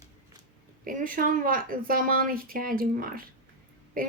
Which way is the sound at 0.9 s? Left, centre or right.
Right.